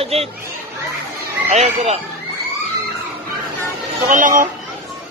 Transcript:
Jade. Ayaw, dira. Ito ka lang, oh.